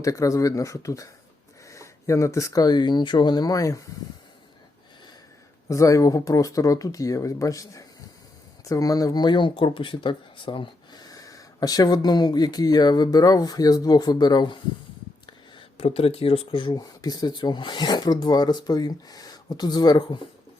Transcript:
Якраз видно, що тут я натискаю і нічого немає. Зайвого простору, а тут є, ось бачите. Це в мене в моєму корпусі так само. А ще в одному, який я вибирав, я з двох вибирав. Про третій розкажу після цього, як про два розповім. Отут зверху.